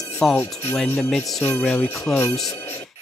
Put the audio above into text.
fault when the Mid-Shore Railway closed.